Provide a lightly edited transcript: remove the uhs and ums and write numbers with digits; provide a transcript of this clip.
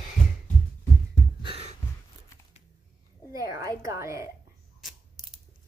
There, I got it.